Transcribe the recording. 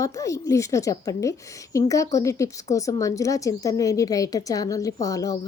ఇంగ్లీష్లో చెప్పండి. ఇంకా కొన్ని టిప్స్ కోసం మంజులా చింతమనేని రైటర్ ఛానల్ని ఫాలో అవ్వండి.